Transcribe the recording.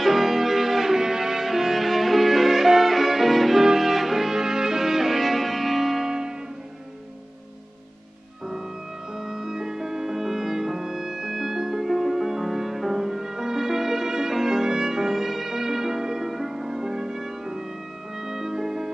(no speech)